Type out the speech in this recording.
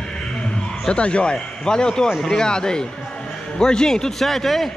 Já tá jóia. Valeu, Tony. Obrigado aí. Gordinho, tudo certo aí?